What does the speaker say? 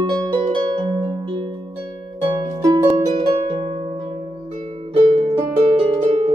(no speech)